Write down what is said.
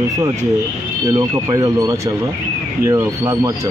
आज ये लोगों का पैदल दौरा चल रहा, ये फ्लैग मार्च चल।